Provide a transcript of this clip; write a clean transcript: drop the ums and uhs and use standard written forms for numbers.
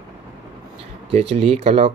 Okay, actually kalau